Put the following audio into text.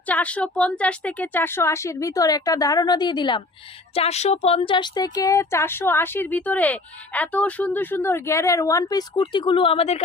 450 থেকে 480-র ভিতরে একটা ধারণা দিয়ে দিলাম। 450 থেকে 480-র ভিতরে এত সুন্দর সুন্দর গ্যারের ওয়ান পিস কুর্তিগুলো আমাদের।